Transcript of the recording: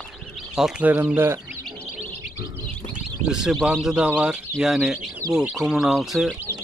Altlarında ısı bandı da var. Yani bu kumun altı.